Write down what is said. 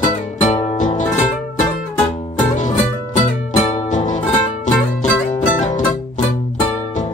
(no speech)